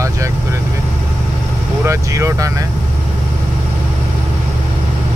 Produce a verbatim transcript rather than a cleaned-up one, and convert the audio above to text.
Express way पूरा zero turn है।